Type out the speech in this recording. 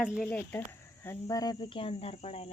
वाजलेले आहेत आणि बऱ्यापैकी अंधार पडायला.